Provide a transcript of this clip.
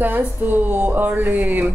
To early